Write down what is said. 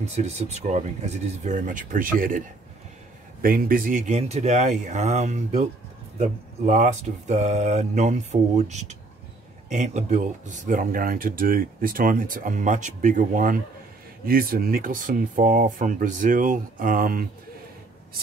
Consider subscribing, as it is very much appreciated. Been busy again today. Built the last of the non-forged antler builds that I'm going to do. This time it's a much bigger one. Used a Nicholson file from Brazil.